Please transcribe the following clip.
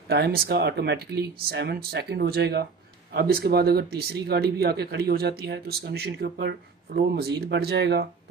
Time इसका automatically 7 second हो जाएगा। अब इसके बाद अगर तीसरी गाड़ी भी आके खड़ी हो जाती है तो उस कंडीशन के ऊपर फ्लो मज़ीद बढ़ जाएगा।